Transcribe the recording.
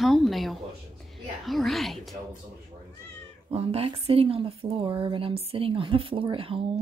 Home now. Yeah. All right. Well, I'm back sitting on the floor, but I'm sitting on the floor at home.